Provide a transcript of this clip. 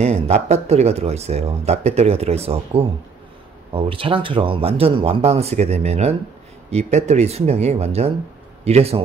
납배터리가 들어가 있어요. 납배터리가 들어있어 갖고 우리 차량처럼 완전 완방을 쓰게 되면은 이 배터리 수명이 완전 일회성.